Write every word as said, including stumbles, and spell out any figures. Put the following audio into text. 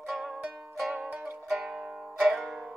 (no speech)